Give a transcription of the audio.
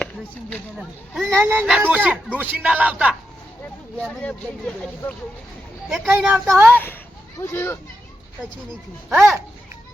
ડોશી બે જણા. ના ના ના. ડોશી ડોશી ના લાવતા. એ કઈ ના આવતા હો. શું થયું? પછી નહીં થયું. હે.